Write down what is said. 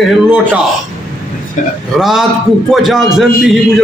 ہے لوٹا۔ رات کوں کجھ آکھسن، ݙینہہ کوں۔